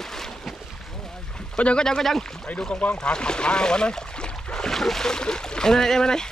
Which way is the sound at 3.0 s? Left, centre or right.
Left.